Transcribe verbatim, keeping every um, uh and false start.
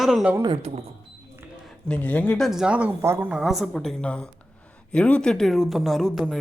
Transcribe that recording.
லெவலில் எடுத்து கொடுக்கும். நீங்கள் எங்கிட்ட ஜாதகம் பார்க்கணுன்னு ஆசைப்பட்டீங்கன்னா எழுபத்தெட்டு எழுபத்தொன்று அறுபத்தொன்று.